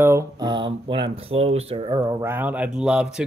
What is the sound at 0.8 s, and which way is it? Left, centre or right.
Speech, right.